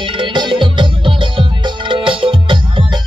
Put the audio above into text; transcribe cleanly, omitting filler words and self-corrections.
(no speech)